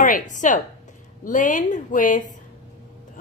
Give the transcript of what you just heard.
All right, so Lynn with,